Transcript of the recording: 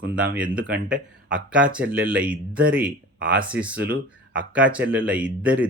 ఎందుకంటే అక్కా చెల్లెళ్ళ ఇద్దరి ఆశీస్సులు, అక్కా చెల్లెళ్ళ ఇద్దరి.